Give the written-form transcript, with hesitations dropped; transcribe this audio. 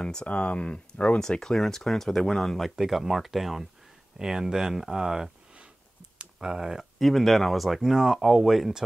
or I wouldn't say clearance, but they went on, like, they got marked down. And then even then I was like, no, I'll wait until